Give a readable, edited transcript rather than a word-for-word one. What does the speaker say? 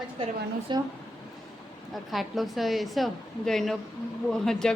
જ કરવાનું છે. આ ખાટલો છે એ છે, જો એનો.